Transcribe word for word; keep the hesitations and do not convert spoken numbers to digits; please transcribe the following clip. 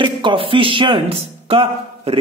Coefficients का।